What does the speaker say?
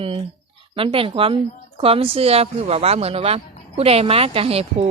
มันเป็นความเชื่อ คือแบบว่าเหมือนแบบว่า ผู้ใดมาก็ให้ผู